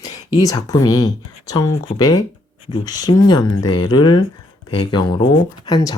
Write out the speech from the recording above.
이 작품이 1960년대를 배경으로 한